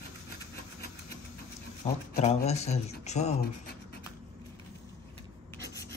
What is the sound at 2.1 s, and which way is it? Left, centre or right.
Speech, centre.